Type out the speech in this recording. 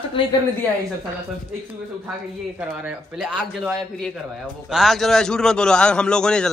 नहीं करने दिया है ये सब साला सब एक सुबह से उठा के ये करवा रहा है, पहले आग जलवाया फिर ये करवाया वो करवाया। आग जलवाया, झूठ मत बोलो, आग हम लोगों ने जलाया।